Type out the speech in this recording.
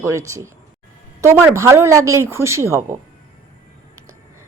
করেছি, তোমার ভালো লাগলেই খুশি হব।